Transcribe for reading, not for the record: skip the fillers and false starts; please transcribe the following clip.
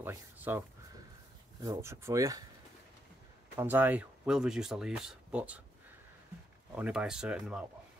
So, a little trick for you. Bonsai will reduce the leaves, but only by a certain amount.